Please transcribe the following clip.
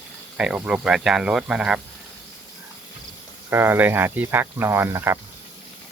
ไปอบรมกับอาจารย์รถมานะครับ ก็เลยหาที่พักนอนนะครับ